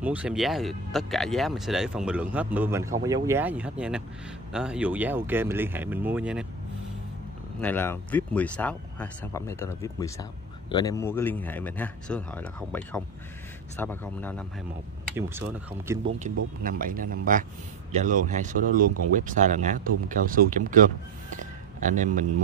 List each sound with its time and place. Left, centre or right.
0.0 s speech: centre
7.6 s speech: centre
15.1 s speech: centre
16.6 s speech: right
21.4 s a sound: right